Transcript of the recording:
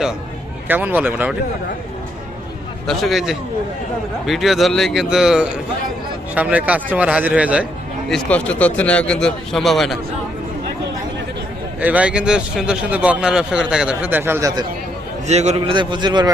কেমন বলে মোটামুটি? দর্শক, এই যে ভিডিও ধরলেই কিন্তু সামনে কাস্টমার হাজির হয়ে যায়, স্পষ্ট তথ্য নেওয়া কিন্তু সম্ভব হয় না। এই ভাই কিন্তু সুন্দর সুন্দর বকনার ব্যবসা করে থাকে দর্শক, দেশাল জাতের যে গরুগুলোতে প্রচুর পরিমাণে।